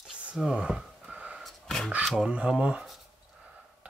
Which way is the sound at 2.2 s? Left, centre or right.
Right.